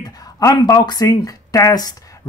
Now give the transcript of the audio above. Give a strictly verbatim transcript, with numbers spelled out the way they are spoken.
Unboxing, test,